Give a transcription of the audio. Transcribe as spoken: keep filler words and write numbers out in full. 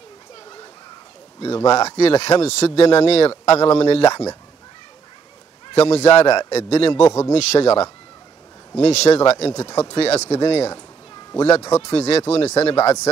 ما احكي لك خمس ست دنانير أغلى من اللحمة. كمزارع الدلم باخذ مية شجرة، مية شجرة انت تحط فيه اسكدنيا ولا تحط فيه زيتون سنة بعد سنة.